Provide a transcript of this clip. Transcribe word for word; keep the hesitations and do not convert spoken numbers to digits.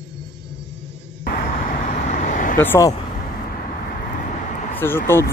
Pessoal, sejam todos